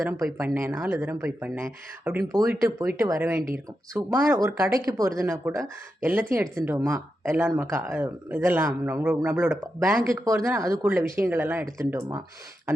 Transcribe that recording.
தரம் போய் பண்ணேன், 4 தரம் போய் பண்ணேன் அப்படின்னு போயிட்டு போயிட்டு வர வேண்டியிருக்கும். சும்மா ஒரு கடைக்கு போகிறதுனா கூட எல்லாத்தையும் எடுத்துட்டோமா, எல்லாம் நம்ம இதெல்லாம் நம்மளோட பேங்க்குக்கு போகிறதுனா அதுக்குள்ள விஷயங்களெல்லாம் எடுத்துட்டோமா.